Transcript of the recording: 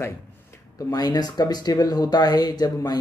तो माइनस कब स्टेबल होता है? जब।